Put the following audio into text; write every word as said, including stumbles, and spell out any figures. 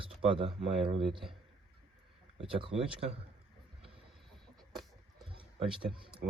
Листопада має родити оця кроличка. Бачите,